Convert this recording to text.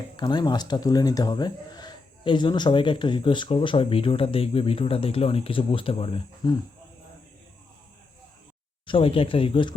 কানায় মাছটা তুলে নিতে হবে। এই জন্য সবাইকে একটা রিকোয়েস্ট করবো, সবাই ভিডিওটা দেখবে, ভিডিওটা দেখলে অনেক কিছু বুঝতে পারবে। সবাইকে একটা রিকোয়েস্ট।